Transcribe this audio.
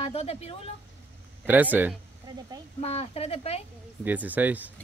2 de pirulo. 13. 3 de pay. Más 3 de pay. 16.